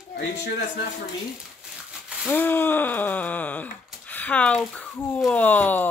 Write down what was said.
Are you sure that's not for me? How cool.